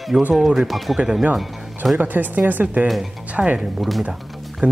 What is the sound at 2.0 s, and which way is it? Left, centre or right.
Speech, right.